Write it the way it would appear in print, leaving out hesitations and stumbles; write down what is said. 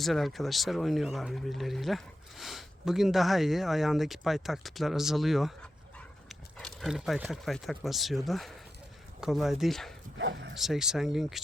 Güzel arkadaşlar oynuyorlar birbirleriyle. Bugün daha iyi. Ayağındaki paytaklıklar azalıyor. Böyle paytak paytak basıyordu. Kolay değil. 80 gün.